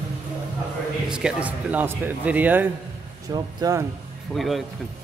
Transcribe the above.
Let's get this last bit of video. Job done before you open.